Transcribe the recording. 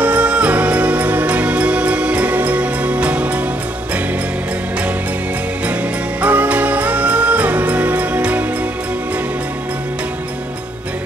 (no speech)